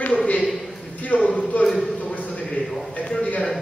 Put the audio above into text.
Quello che il filo conduttore di tutto questo decreto è quello di garantire.